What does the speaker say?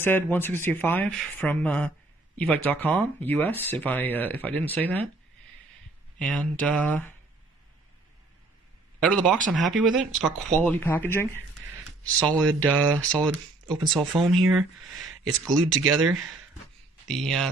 Said 165 from evike.com, US, if I didn't say that. And out of the box, I'm happy with it. It's got quality packaging, solid open cell foam here. It's glued together. The